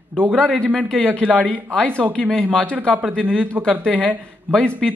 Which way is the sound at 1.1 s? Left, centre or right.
Left.